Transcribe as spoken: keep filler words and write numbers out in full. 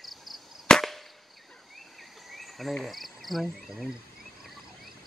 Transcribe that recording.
Anai de. Anai.